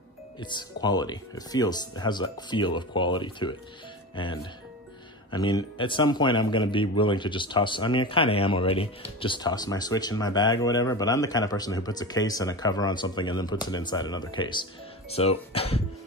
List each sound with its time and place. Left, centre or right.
0.4 s a man's voice: centre